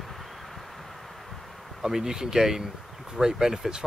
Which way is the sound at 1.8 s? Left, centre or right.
Centre.